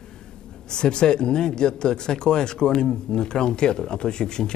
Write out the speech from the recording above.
Sepse ne gjatë kësaj kohe shkruanim në krahun tjetër, ato që kishin.